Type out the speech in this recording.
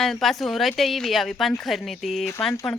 પાછું રતે એવી આવી પાનખરની તી પાન પણ.